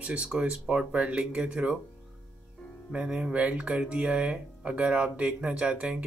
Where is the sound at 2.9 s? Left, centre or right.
Centre.